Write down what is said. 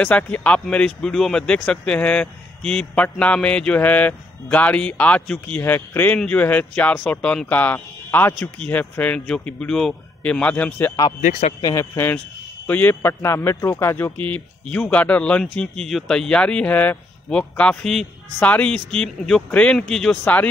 जैसा कि आप मेरे इस वीडियो में देख सकते हैं कि पटना में जो है गाड़ी आ चुकी है, क्रेन जो है 400 टन का आ चुकी है फ्रेंड्स, जो कि वीडियो के माध्यम से आप देख सकते हैं फ्रेंड्स। तो ये पटना मेट्रो का जो कि you girder launching की जो तैयारी है वो काफ़ी सारी इसकी जो क्रेन की जो सारी।